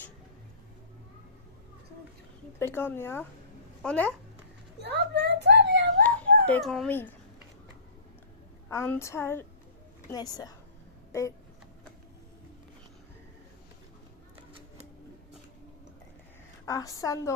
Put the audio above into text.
Begonya. O ne? Ya ben ya baba. Begonvil. Anter neyse. Ah sen de.